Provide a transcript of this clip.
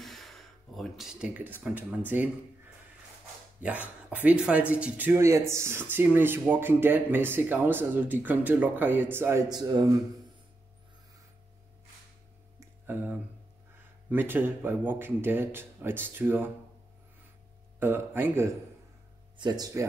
Und ich denke, das konnte man sehen. Ja, auf jeden Fall sieht die Tür jetzt ziemlich Walking Dead mäßig aus. Also die könnte locker jetzt als Mittel bei Walking Dead als Tür eingesetzt werden.